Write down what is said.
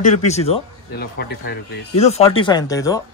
Rupees ಇದು. ಎಲ್ಲ 45 rupees. ಇದು 45 ಅಂತ ಇದು.